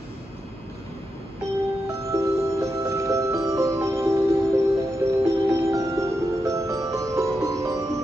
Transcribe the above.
(no speech)